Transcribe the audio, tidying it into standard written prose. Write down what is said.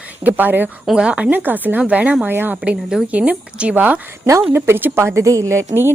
இங்கே பாரு, உங்கள் அண்ணன் காசுலாம் வேணாமாயா அப்படின்னதும், என்ன ஜீவா, நான் ஒன்றும் பிரித்து பார்த்ததே இல்லை, நீ.